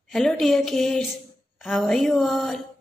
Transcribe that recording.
Hello dear kids, how are you all?